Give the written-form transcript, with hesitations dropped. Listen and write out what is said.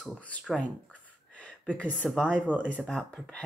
Strength, because survival is about preparing.